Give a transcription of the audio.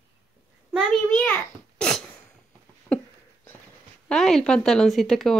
Mami, mira. Ay, el pantaloncito, qué bonito.